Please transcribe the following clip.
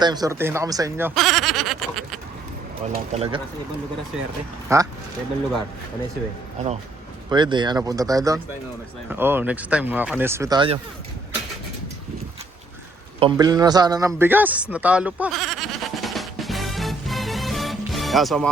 Time, sortihin na kami sa inyo. Wala talaga. Sa ibang lugar ang swerte. Ha? Sa ibang lugar. Ano eh? Ano? Pwede. Ano, punta tayo doon? Next time, no, next time. Oh, next time, mga kaneswe tayo. Pambili na sana ng bigas. Natalo pa. Yeah, so mga